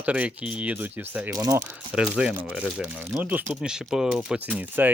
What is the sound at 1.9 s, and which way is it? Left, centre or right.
Speech, centre.